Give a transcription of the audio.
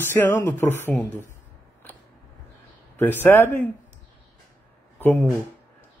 Oceano profundo. Percebem como